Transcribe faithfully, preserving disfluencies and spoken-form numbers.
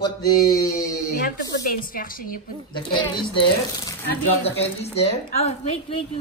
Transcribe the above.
Put the You have to put the instruction. You put the candies there. You drop the candies there. Oh, wait, wait.